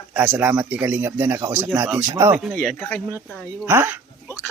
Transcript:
Salamat kay Kalingap Dan, nakausap natin siya. Oh. Na yan, kakain muna tayo. Ha?